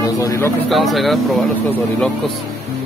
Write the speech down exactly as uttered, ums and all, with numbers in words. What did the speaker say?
Los dorilocos que vamos a llegar a probar, los dorilocos.